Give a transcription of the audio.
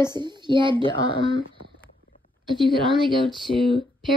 If you could only go to